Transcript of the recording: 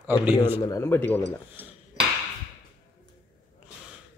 அப்படி வேணுமென்னாலும் வெட்டி கொள்ளலாம்.